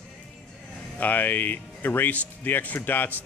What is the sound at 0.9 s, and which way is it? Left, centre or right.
Speech, left.